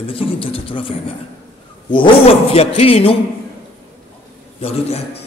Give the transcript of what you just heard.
لما تيجي انت تترافع بقى وهو في يقينه دي قضية قتل.